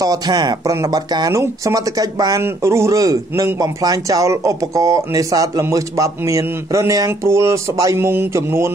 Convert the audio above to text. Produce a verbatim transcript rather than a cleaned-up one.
ថា ប្រតិបត្តិការនោះសមត្ថកិច្ចបានរុះរើនិងបំផ្លាញចោលឧបករណ៍នេសាទល្មើសច្បាប់មានរនាំងព្រួលស្បៃមុងចំនួន។